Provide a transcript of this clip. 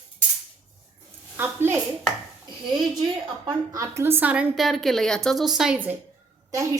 आपले हे जे आपण आतलं सारण तयार केलं याचा जो साईज आहे त्या.